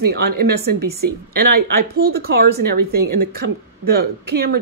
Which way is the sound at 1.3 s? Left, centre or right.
Right.